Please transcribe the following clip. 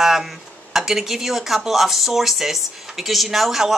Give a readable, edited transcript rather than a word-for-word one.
I'm going to give you a couple of sources because you know how I